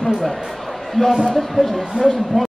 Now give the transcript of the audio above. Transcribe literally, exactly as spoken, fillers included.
Program. Your participation is most important.